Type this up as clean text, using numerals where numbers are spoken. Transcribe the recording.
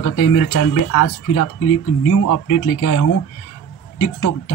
स्वागत है मेरे चैनल पे। आज फिर आपके लिए एक न्यू अपडेट लेके आया हूँ टिकटॉक।